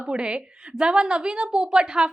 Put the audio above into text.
पुढे जेव्हा नवीन पोपट हा.